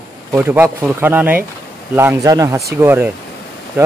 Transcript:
हयथ'बा खुरखानानै लांजानो हासिगौ आरो।